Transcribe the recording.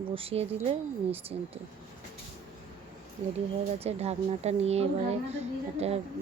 বসিয়ে দিলে নিশ্চিন্তে। রেডি হয়ে গেছে। ঢাকনাটা নিয়ে এবারে একটা।